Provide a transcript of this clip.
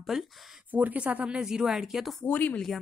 4 के साथ हमने 0 ऐड किया तो 4 ही मिल गया।